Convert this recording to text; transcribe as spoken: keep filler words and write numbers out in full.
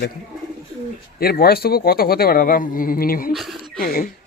দেখুন, এর বয়স তবু কত হতে পারে দাদা মিনিমাম?